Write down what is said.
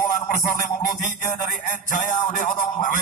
Bola nomor 53 dari N Jaya Ude Otong.